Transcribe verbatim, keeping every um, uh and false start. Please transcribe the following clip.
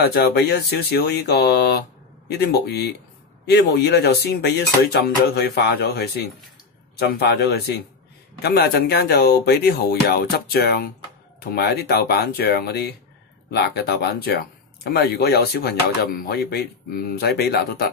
就俾一少少呢個呢啲木耳，呢啲木耳咧就先俾啲水浸咗佢，化咗佢先，浸化咗佢先。咁啊陣間就俾啲蠔油汁醬同埋一啲豆瓣醬嗰啲辣嘅豆瓣醬。咁啊如果有小朋友就唔可以俾，唔使俾辣都得。